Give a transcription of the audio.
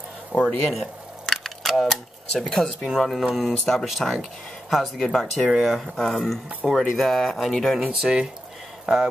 already in it. So because it's been running on an established tank, has the good bacteria already there, and you don't need to.